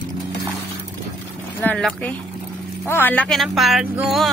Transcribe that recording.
Ang laki. Oh, ang laki ng pargo.